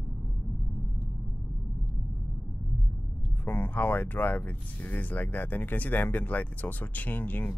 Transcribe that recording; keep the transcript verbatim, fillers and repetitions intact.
From how I drive, it, it is like that. And you can see the ambient light, it's also changing.